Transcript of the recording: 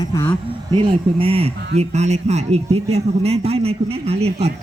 นะคะ นี่เลยคุณแม่หยิบมาเลยค่ะ อีกนิดเดียวค่ะคุณแม่ได้ไหมคุณแม่หาเหลี่ยมก่อน